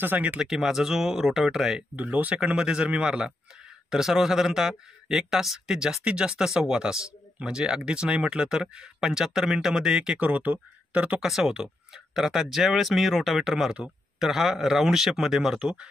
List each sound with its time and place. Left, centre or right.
0.4 s speech: centre
2.0 s speech: right; by 10.1 s centre
10.1 s speech: right
11.1 s speech: centre